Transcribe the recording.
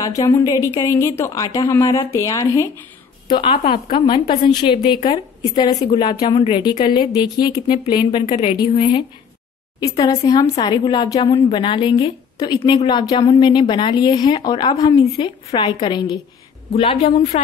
Gulab jamun ready करेंगे। तो आटा हमारा तैयार है। तो आप आपका मनपसंद शेप देकर इस तरह से गुलाब जामुन रेडी कर ले। देखिए कितने प्लेन बनकर रेडी हुए हैं। इस तरह से हम सारे गुलाब जामुन बना लेंगे। तो इतने गुलाब जामुन मैंने बना लिए हैं और अब हम इसे फ्राई करेंगे। गुलाब जामुन फ्राई।